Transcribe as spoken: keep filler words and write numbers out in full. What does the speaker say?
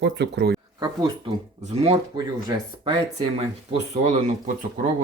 Поцукрую. Капусту з морквою, вже з спеціями, посолену, поцукровану.